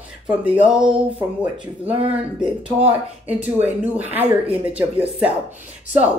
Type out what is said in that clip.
From the old, from what you've learned, been taught, into a new higher image of yourself. So